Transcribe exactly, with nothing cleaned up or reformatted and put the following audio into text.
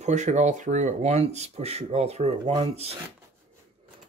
Push it all through at once, push it all through at once.